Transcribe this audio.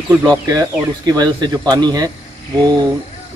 बिल्कुल ब्लॉक है और उसकी वजह से जो पानी है वो।